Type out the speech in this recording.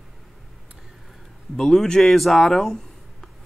Blue Jays auto.